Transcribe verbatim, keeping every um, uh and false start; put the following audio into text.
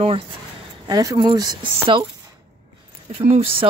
North. And if it moves south, if it moves south,